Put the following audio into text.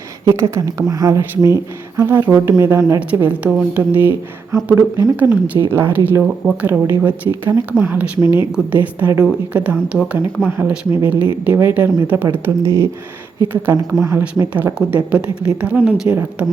ఇక కనక మహాలక్ష్మి అలా రోడ్డు మీద నడిచి వెళ్తూ ఉంటుంది. అప్పుడు వెనక నుంచి లారీలో ఒక రౌడీ వచ్చి కనక మహాలక్ష్మిని గుద్దేస్తాడు. ఇక దాంతో కనక మహాలక్ష్మి వెళ్ళి డివైడర్ మీద పడుతుంది. ఇక కనక మహాలక్ష్మి తలకు దెబ్బ తగిలి తల నుంచి రక్తం.